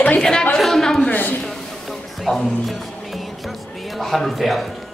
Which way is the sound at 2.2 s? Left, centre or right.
Centre.